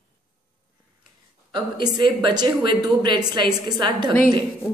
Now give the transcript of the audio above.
अब इसे बचे हुए 2 ब्रेड स्लाइस के साथ ढक दें।